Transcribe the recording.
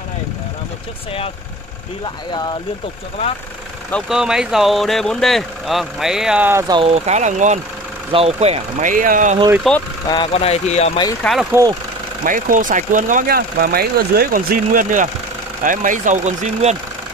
Này là một chiếc xe đi lại liên tục cho các bác. Động cơ máy dầu D4D, máy dầu khá là ngon, dầu khỏe, máy hơi tốt. Và con này thì máy khá là khô, máy khô sạch luôn các bác nhá. Và máy ở dưới còn zin nguyên nữa. Đấy, máy dầu còn zin nguyên.